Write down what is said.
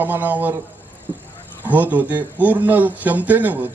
प्रमाणावर होत होते, पूर्ण क्षमतेने होत.